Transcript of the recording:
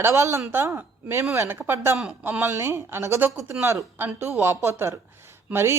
ఆడవాళ్ళంతా మేము వెనకపడ్డాము, మమ్మల్ని అణగదొక్కుతున్నారు అంటూ వాపోతారు. మరి.